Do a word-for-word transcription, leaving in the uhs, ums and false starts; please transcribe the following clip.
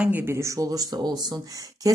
Hangi bir iş olursa olsun.